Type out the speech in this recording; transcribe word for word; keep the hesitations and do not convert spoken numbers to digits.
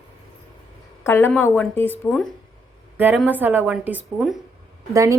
கடல மாவு one teaspoon, garam masala one teaspoon, தனி.